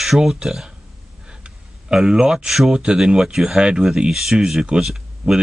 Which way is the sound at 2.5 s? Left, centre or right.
Centre.